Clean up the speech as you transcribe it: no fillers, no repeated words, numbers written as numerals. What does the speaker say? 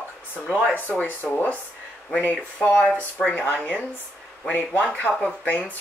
Some light soy sauce. We need 5 spring onions. We need 1 cup of bean.